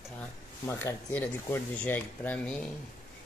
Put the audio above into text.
Tá? Uma carteira de cor de jegue para mim.